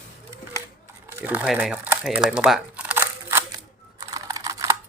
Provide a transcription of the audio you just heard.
เดี๋ยวดูภายในครับ ให้อะไรมาบ้าง